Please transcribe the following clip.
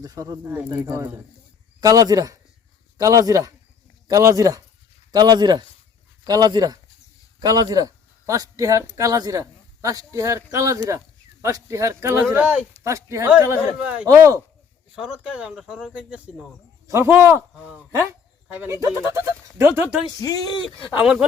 শরবত দিলে তাহলে খাওয়া যায়। কালাজিরা, কালাজিরা, কালাজিরা, কালাজিরা, কালাজিরা, কালাজিরা, পাঁচটি হার কালাজিরা, পাঁচটি হার কালাজিরা, পাঁচটি হার কালাজিরা, পাঁচটি হার কালাজিরা। ও। শরবত খাই, আমরা শরবত খাইতেছি না। সর্প। হ্যাঁ। খাইবা নাকি? ধর ধর ধর, আমার।